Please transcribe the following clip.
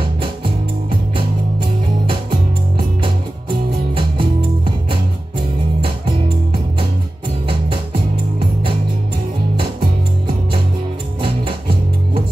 What's